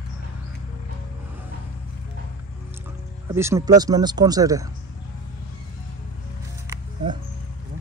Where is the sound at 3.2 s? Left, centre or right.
Centre.